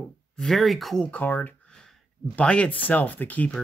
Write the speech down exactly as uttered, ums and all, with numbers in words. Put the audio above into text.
Very cool card. By itself, the Keeper.